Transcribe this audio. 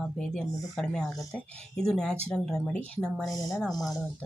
ಭೇದಿ ಅನ್ನೋದು ಕಡಿಮೆ ಆಗುತ್ತೆ. ಇದು ನ್ಯಾಚುರಲ್ ರೆಮಿಡಿ, ನಮ್ಮ ಮನೇಲೆಲ್ಲ ನಾವು ಮಾಡುವಂಥದ್ದು.